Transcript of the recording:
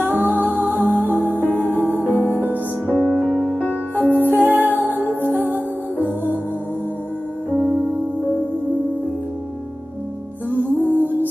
Stars. I fell and fell alone. The moon.